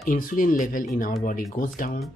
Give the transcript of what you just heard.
Insulin level in our body goes down.